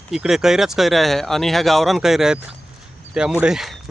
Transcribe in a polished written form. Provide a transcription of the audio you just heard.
इकडे कैऱ्याच कैऱ्या आहे आणि ह्या गावरान कैऱ्या आहेत, त्यामुळे.